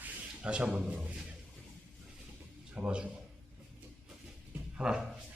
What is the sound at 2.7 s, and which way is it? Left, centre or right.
Speech, right.